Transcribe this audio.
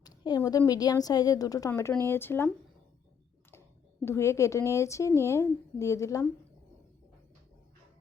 এর মধ্যে মিডিয়াম সাইজের দুটো টমেটো নিয়েছিলাম, ধুয়ে কেটে নিয়েছি, নিয়ে দিয়ে দিলাম।